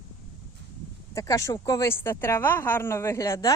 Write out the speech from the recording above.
Така шовковиста трава гарно виглядає.